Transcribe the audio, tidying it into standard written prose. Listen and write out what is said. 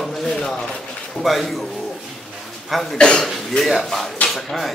မိနစ်လောက် ကိုပါကြီးကိုဖမ်းစီရဲရပါတယ်စခန်း။